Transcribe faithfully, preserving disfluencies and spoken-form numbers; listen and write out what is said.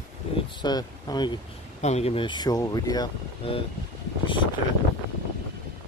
It's uh, only, only gonna be a short video. Uh, just uh,